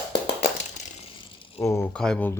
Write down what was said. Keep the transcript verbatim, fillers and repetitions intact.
O kayboldu.